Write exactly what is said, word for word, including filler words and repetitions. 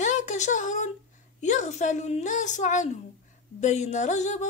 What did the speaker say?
ذاك شهر يغفل الناس عنه بين رجب.